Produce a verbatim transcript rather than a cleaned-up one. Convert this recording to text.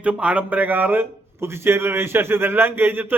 ആഡംബര car, Puducherry registration, ഇതെല്ലാം കഴിഞ്ഞിട്ട്.